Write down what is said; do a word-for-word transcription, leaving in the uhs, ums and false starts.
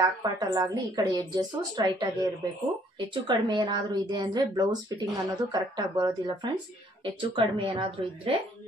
Back part ಅಲ್ಲಾಗ್ಲಿ ಈ ಕಡೆ edges straight ಆಗೇ ಇರಬೇಕು. ಹೆಚ್ಚು ಕಡಿಮೆ ಏನಾದರೂ ಇದೆ ಅಂದ್ರೆ ಬ್ಲೌಸ್ ಫಿಟ್ಟಿಂಗ್ ಅನ್ನೋದು ಕರೆಕ್ಟಾಗಿ ಬರೋದಿಲ್ಲ ಫ್ರೆಂಡ್ಸ್. ಹೆಚ್ಚು ಕಡಿಮೆ ಏನಾದರೂ ಇದ್ರೆ.